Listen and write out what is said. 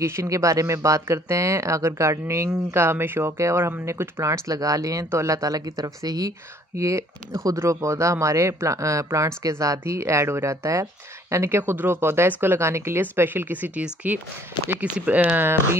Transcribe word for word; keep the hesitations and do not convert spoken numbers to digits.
के बारे में बात करते हैं। अगर गार्डनिंग का हमें शौक़ है और हमने कुछ प्लांट्स लगा लिए हैं तो अल्लाह ताला की तरफ से ही ये खुदरो पौधा हमारे प्ला, प्लांट्स के साथ ही ऐड हो जाता है, यानी कि खुदरो पौधा इसको लगाने के लिए स्पेशल किसी चीज़ की या किसी भी।